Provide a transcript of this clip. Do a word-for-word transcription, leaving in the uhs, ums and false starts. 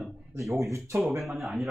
그래서 요거 육천오백만 년 아니라.